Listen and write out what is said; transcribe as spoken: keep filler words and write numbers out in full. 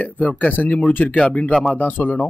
ஒர்க்கை செஞ்சு முடிச்சிருக்கு அப்படின்ற மாதிரி தான் சொல்லணும்.